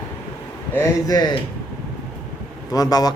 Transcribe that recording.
এই যে তোমার বাবা।